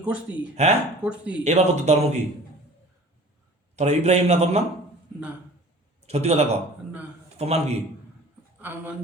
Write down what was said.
করছি। হ্যাঁ? করছি। এবার তোর ধর্ম কি? তোর ইব্রাহিম না তোর নাম? না। সত্যি কথা কর। না। তোর নাম কি? আমার।